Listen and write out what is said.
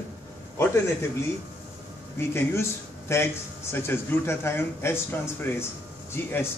Alternatively, we can use tags such as glutathione S-transferase GST.